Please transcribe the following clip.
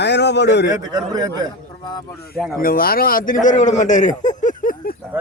பயங்கரமா பாடுவாரு. இங்க வாரம் அத்தனை பேர் விட மாட்டாரு.